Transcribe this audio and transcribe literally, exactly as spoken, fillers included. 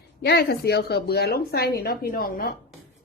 ยายขเสียวเขอเบือลงใส่นี่เนาะพี่น้องเนาะ